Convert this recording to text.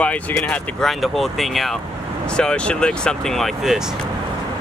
Otherwise, you're gonna have to grind the whole thing out. So it should look something like this.